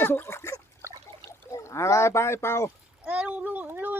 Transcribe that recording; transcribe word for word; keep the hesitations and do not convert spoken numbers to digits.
ไปไปเป่า เออลุงลุงลุง